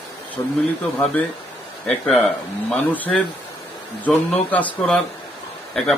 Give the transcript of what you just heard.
সম্মিলিতভাবে একটা মানুষের জন্য কাজ করার একটা।